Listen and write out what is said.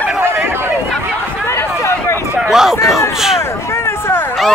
Wow, coach.